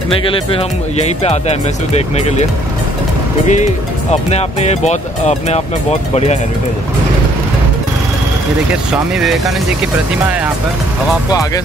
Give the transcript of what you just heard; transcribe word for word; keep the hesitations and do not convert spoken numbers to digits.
देखने के लिए फिर हम यहीं पे आते हैं M S U देखने के लिए, क्योंकि अपने आप में ये बहुत अपने आप में बहुत बढ़िया हेरिटेज है। ये देखिए स्वामी विवेकानंद जी की प्रतिमा है यहाँ पर। हम आपको आगे।